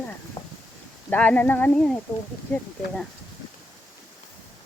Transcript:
Daanan ng ano yan eh, tubig yan. Kaya.